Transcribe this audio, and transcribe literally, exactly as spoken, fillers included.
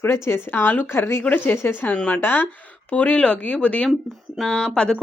కూడా చేసి ఆలు కర్రీ కూడా చేసేసాను అనమాట. పూరీలోకి ఉదయం పదకొండు.